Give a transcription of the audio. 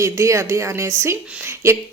ఇది అది అనేసి.